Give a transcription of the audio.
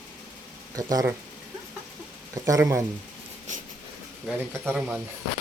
Qatar. Catarman. Galing Catarman.